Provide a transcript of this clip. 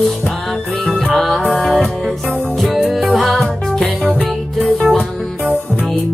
Sparkling eyes, two hearts can beat as one. We